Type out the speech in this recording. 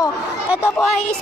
Ito po ay isa.